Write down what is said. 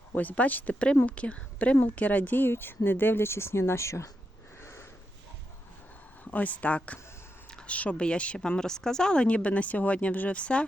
Ось, бачите, примулки радіють, не дивлячись ні на що. Ось так. Що би я ще вам розказала, ніби на сьогодні вже все.